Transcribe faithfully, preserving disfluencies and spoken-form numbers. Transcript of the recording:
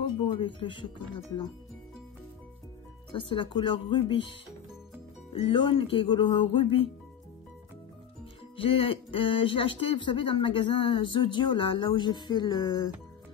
Beau avec le chocolat blanc. Ça, c'est la couleur rubis. اللون كيقولوها rubis. J'ai euh, j'ai acheté, vous savez, dans le magasin Zodio, là, là où j'ai fait le.